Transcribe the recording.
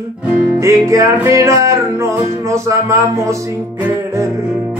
Y que al mirarnos nos amamos sin querer.